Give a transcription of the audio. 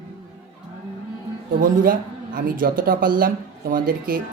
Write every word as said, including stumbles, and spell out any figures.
তো বন্ধুরা, আমি যতটা পারলাম তোমাদেরকে।